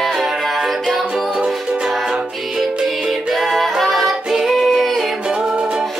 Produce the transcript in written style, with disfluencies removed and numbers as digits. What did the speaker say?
Ragamu, tapi tidak hatimu.